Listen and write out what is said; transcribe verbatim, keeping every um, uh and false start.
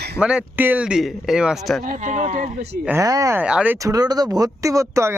মানে তেল দিয়ে এই মাছটার। হ্যাঁ, আর এই ছোট ছোট তো ভর্তি পড়তো আগে।